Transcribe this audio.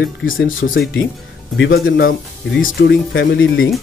Red crescent society, বিভাগের নাম restoring family link.